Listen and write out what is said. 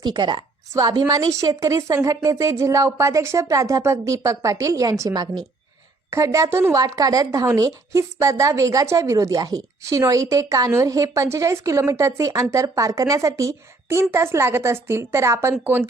करा. स्वाभिमानी शेतकरी संघटनेचे जिल्हा उपाध्यक्ष प्राध्यापक दीपक पाटील यांची मागणी. खड्ड्यातून वाट काढत धावणे ही स्पर्धा वेगाच्या विरोधी आहे. शिनोळी ते कानूर हे 45 किलोमीटरचे अंतर पार करण्यासाठी 3 तास लागत असतील तर आपण कोणत्या